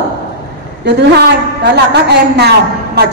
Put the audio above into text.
Điều thứ hai đó là các em nào mà.